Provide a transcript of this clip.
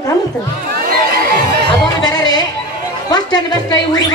ಅದೊಂದು ಬೇರೆ ರೀ. First and best ಈ ಊರಿಗೆ.